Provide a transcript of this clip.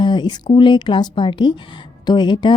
স্কুলে class party. তো এটা।